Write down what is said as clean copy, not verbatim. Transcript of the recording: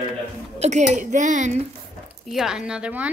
Okay, then we got another one.